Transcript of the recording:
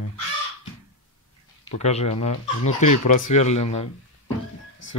Покажи, она внутри просверлена.